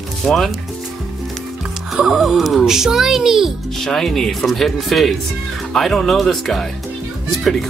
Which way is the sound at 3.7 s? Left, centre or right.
Centre.